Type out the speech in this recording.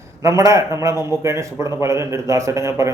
നമ്മളെ മമ്മൂക്കേനെ ഇഷ്ടപ്പെടുന്ന പലരും എന്റെ അടുത്ത് ദാസേട്ടൻ ഇങ്ങനെ.